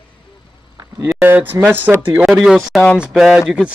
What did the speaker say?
Yeah, it's messed up. The audio sounds bad. You can